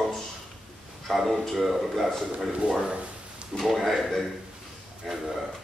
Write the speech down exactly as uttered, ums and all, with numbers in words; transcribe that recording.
Ga nooit uh, op de plaats zitten van je voorganger. Doe gewoon je eigen ding. En uh,